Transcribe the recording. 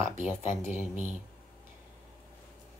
Not be offended in me.